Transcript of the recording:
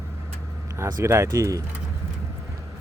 หาซื้อได้ที่